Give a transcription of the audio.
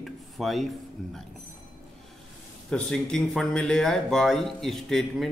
59। तो sinking fund में ले आए बाई स्टेटमेंट।